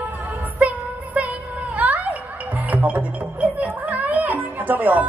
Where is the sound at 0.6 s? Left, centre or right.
Right.